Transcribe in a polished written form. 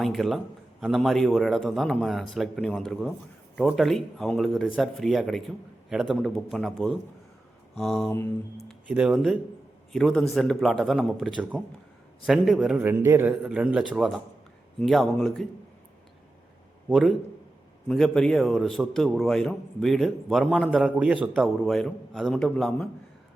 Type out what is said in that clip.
வாங்கிக்கலாம். அந்த மாதிரி ஒரு இடத்த தான் நம்ம செலக்ட் பண்ணி வந்திருக்கிறோம். டோட்டலி அவங்களுக்கு ரிசார்ட் ஃப்ரீயாக கிடைக்கும். இடத்த மட்டும் புக் பண்ணால் போதும். இதை வந்து 25 சென்ட் பிளாட்டை தான் நம்ம பிரிச்சிருக்கோம். சென்ட் வெறும் 2 லட்ச ரூபா தான். இங்கே அவங்களுக்கு ஒரு மிகப்பெரிய ஒரு சொத்து உருவாயிரும். வீடு வருமானம் தரக்கூடிய சொத்தாக உருவாயிரும். அது மட்டும் இல்லாமல்.